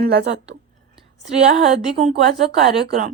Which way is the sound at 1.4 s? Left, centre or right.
Right.